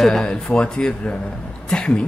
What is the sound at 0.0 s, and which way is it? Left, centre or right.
A man's voice, centre.